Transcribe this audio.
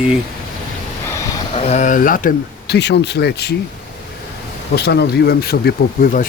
I latem tysiącleci postanowiłem sobie popływać.